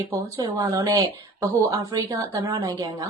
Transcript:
ပေါကြွယ်ဝလွန်းတဲ့ ဗဟိုအာဖရိကသမ္မတနိုင်ငံက